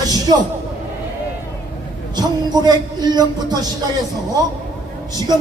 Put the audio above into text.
아시죠? 1901년부터 시작해서 지금.